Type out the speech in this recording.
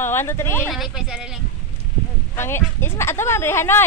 1, 2, 3. Nalipay sa laling. Pangi Isma ato bang Rehanoy.